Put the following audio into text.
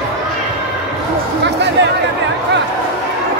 Encosta nele, Gabriel, encosta.